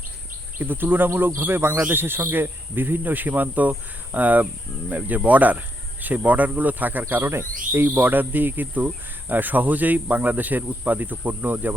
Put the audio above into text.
কিন্তু তুলনামূলকভাবে বাংলাদেশের সঙ্গে বিভিন্ন সীমান্ত যে বর্ডার, সেই বর্ডারগুলো থাকার কারণে এই বর্ডার দিয়ে কিন্তু সহজেই বাংলাদেশের উৎপাদিত পণ্য যেমন।